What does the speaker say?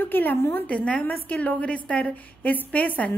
Que la montes, nada más que logre estar espesa.